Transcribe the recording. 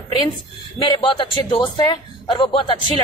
Prince मेरे बहुत अच्छे दोस्त हैं और वो बहुत अच्छी।